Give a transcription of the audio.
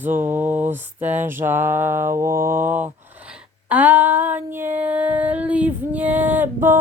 Stężało, anieli w niebo.